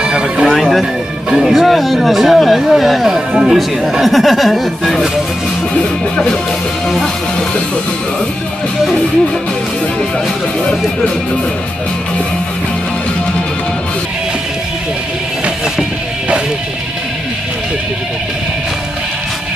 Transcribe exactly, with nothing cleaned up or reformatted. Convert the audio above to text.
Have a grinder. Easier than the sander. Yeah, yeah. Easier.